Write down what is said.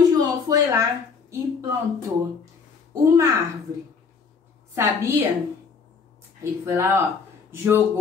O João foi lá e plantou uma árvore. Sabia? Ele foi lá, ó, jogou.